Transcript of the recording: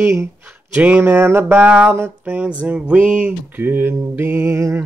Dreaming about the things that we could be.